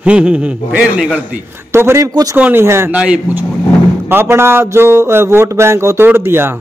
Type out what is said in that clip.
फिर नहीं गलती। तो फिर कुछ को नहीं है? नहीं, कुछ को नहीं। अपना जो वोट बैंक वो तोड़ दिया।